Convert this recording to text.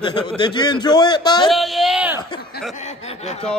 Did you enjoy it, bud? Hell yeah! That's all.